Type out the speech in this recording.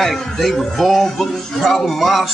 They revolver, problem.